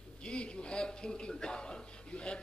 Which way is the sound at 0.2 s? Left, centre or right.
Left.